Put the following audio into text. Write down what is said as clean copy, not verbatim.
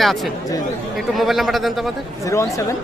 আছেন। একটু মোবাইল নাম্বারটা দেন তো আমাদের। 017।